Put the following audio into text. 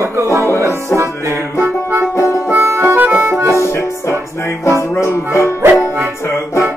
All else to do. The shipstock's name was Rover. We turned that.